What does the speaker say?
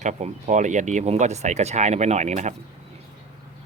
ครับผมพอละเอียดดีผมก็จะใส่กระชายลงไปหน่อยนึงนะครับ